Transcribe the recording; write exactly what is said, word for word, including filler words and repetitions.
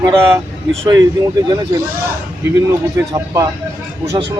আপনারা নিশ্চয়ই ইতিমধ্যে জেনেছেন, বিভিন্ন বুথে ছাপ্পা, প্রশাসন।